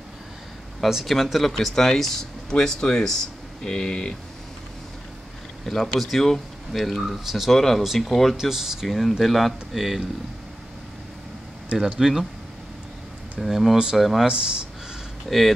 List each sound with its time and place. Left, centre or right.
0.8 s speech: centre
5.7 s speech: centre
7.8 s speech: centre
8.4 s speech: centre
11.8 s speech: centre
13.4 s speech: centre
14.2 s speech: centre
15.2 s speech: centre